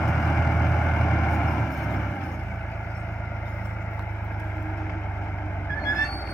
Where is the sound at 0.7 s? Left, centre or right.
Centre.